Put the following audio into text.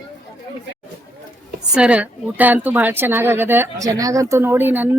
Sir, ಊಟ ಅಂತೂ ಭಾಳ ಚೆನ್ನಾಗಾಗದ. ಜನಾಗಂತೂ ನೋಡಿ ನನ್ನ.